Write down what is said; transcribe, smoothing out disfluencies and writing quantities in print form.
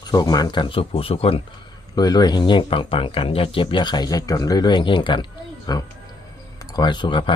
โชคหมานกันสุผู้สุคน รวยๆเฮงๆปังๆกันอย่าเจ็บอย่าไข้อย่าจนรวยๆเฮงๆกันเอา ขอให้สุขภาพ